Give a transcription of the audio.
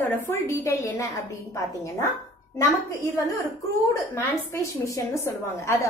இதோட full detail என்ன அப்படின்னு பாத்தீங்கன்னா, நமக்கு இது வந்து ஒரு crude man space mission சொல்லுவாங்க. அது.